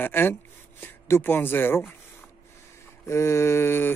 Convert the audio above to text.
N 2.0.